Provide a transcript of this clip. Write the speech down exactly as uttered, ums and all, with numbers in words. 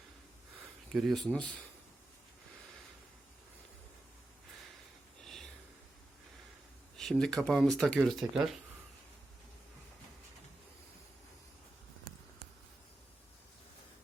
Görüyorsunuz. Şimdi kapağımızı takıyoruz tekrar.